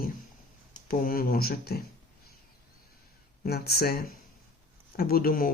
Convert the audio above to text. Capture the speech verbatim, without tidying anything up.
Помножити на c. А будемо.